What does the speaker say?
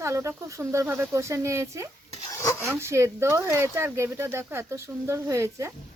আলুটা খুব সুন্দরভাবে কষে নিয়েছি এবং সেদ্ধও হয়েছে। আর গ্রেভিটা দেখো এত সুন্দর হয়েছে।